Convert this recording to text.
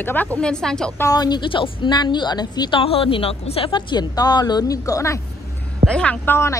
Các bác cũng nên sang chậu to như cái chậu nan nhựa này, phi to hơn thì nó cũng sẽ phát triển to lớn như cỡ này. Đấy, hàng to này.